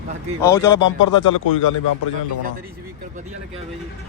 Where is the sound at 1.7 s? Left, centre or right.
Left.